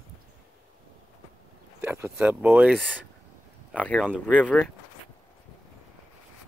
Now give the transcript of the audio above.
That's what's up, boys. Out here on the river.